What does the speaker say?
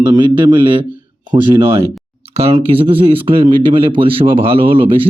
Mid day মিলে খুশি নয়, কারণ কিছু কিছু স্কুলের মিড ডে মিলের পরিষেবা ভালো হলেও বেশিরভাগ।